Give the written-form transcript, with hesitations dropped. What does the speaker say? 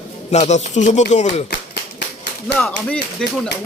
না, তার সুসম্পর্ক কেমন? না, আমি দেখুন।